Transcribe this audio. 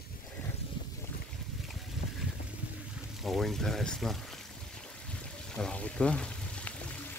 Много интересна работа.